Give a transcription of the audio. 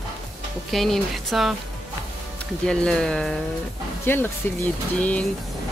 وكاينين حتى ديال غسيل اليدين.